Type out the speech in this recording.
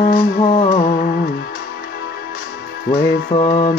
Home. Wait for